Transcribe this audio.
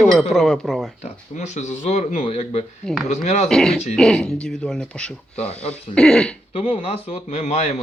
Левое, правое, правое. Так, тому що зазор, ну, якби Ну, розміра зазвичай різні. Индивидуальный пошив. Так, абсолютно. Тому в нас от ми маємо.